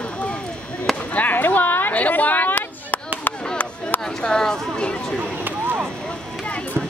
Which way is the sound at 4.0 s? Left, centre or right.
Centre.